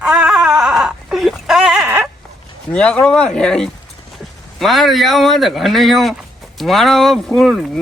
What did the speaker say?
નીકળો બા ઘેર. મારે જાવ તો ઘર નહીં આવું. મારા હવે ફૂલ.